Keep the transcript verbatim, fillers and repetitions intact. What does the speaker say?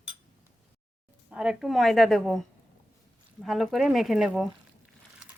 আর একটু ময়দা দেব, ভালো করে মেখে নেব।